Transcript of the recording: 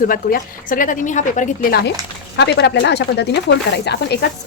सुरुवात करूया. सगळ्यात आधी मी हा पेपर घेतलेला आहे. हा पेपर आपल्याला अशा पद्धतीने फोल्ड करायचा. आपण एकाच